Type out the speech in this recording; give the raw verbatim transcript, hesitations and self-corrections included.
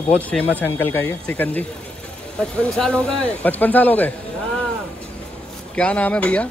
बहुत फेमस है अंकल का ये शिकंजी। पचपन साल हो गए। पचपन साल हो गए। हाँ। क्या नाम है भैया?